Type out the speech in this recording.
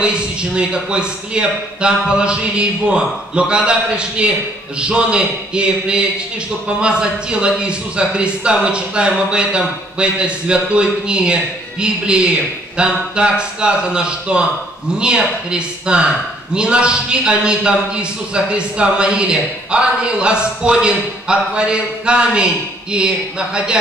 Высеченный такой склеп, там положили его. Но когда пришли жены и пришли, чтобы помазать тело Иисуса Христа, мы читаем об этом в этой святой книге Библии. Там так сказано, что нет Христа. Не нашли они там Иисуса Христа в могиле. Ангел Господень отворил камень и, находя